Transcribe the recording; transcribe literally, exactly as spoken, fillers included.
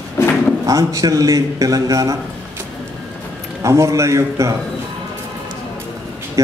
ఆంక్షలు లేని తెలంగాణ అమరుల యొక్క.